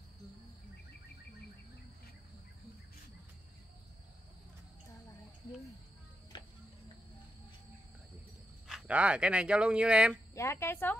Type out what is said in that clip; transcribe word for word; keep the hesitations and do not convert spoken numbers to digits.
Rồi, cái này cho luôn nhiêu em? Dạ, cây số.